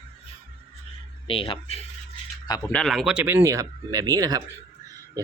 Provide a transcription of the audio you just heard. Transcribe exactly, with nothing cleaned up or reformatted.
นี่ครับ ครับผมด้านหลังก็จะเป็นนี่ครับแบบนี้นะครับ